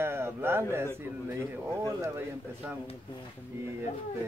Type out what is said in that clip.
Hablarle, así le dije, hola, vaya, empezamos. Y.